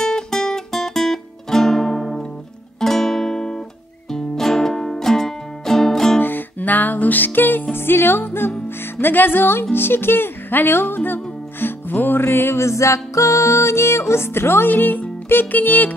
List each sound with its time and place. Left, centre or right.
0.0 s music: centre
6.2 s music: left
7.7 s speech: left
11.6 s music: left
12.3 s music: left
12.6 s music: left
14.7 s music: left